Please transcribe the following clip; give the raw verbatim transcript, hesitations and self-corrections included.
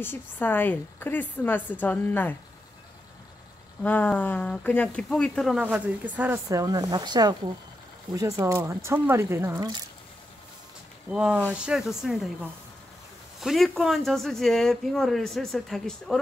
이십사 일 크리스마스 전날. 아, 그냥 기포기 틀어놔가지고 이렇게 살았어요. 오늘 낚시하고 오셔서 한 천 마리 되나. 와, 씨알 좋습니다. 이거. 군입권 저수지에 빙어를 슬슬 타기 시작.